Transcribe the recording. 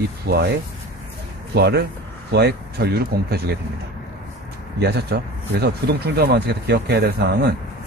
이 부하의 전류를 공급해주게 됩니다. 이해하셨죠? 그래서 부동 충전 방식에서 기억해야 될 사항은